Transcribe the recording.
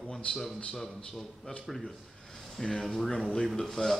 177, so that's pretty good. And we're going to leave it at that.